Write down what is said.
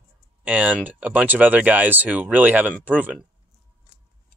and a bunch of other guys who really haven't proven.